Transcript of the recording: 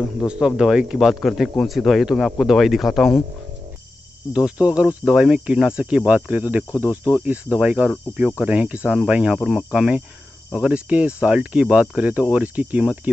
दोस्तों अब दवाई की बात करते हैं, कौन सी दवाई है, तो मैं आपको दवाई दिखाता हूँ। दोस्तों अगर उस दवाई में कीटनाशक की बात करें तो देखो दोस्तों, इस दवाई का उपयोग कर रहे हैं किसान भाई यहाँ पर मक्का में। अगर इसके साल्ट की बात करें तो और इसकी कीमत की।